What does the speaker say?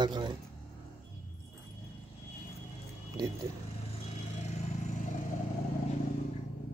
करें। दे।